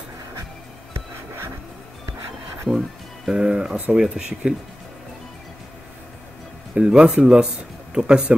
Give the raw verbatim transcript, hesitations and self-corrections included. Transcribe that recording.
تكون عصوية الشكل. ال bacillus تقسم.